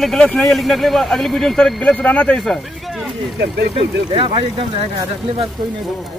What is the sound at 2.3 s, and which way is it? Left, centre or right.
Speech, centre.